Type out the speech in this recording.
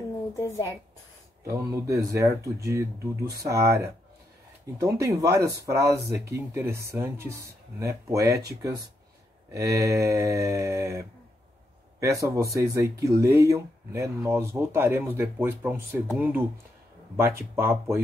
No deserto. Então, no deserto do Saara. Então tem várias frases aqui interessantes, né, poéticas. Peço a vocês aí que leiam, né? Nós voltaremos depois para um segundo bate-papo aí.